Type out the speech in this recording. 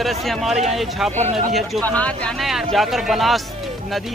तरह से हमारे यहाँ ये झापर नदी है जो कि जाकर बनास नदी।